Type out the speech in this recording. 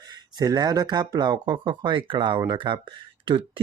เสร็จแล้วนะครับเราก็ค่อยๆเกลานะครับ จุดที่